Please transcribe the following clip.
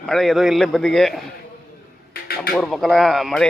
மழை எதுவும் இல்லை இப்போதைக்கு. நம்ம ஊர் பக்கம்லாம் மழை.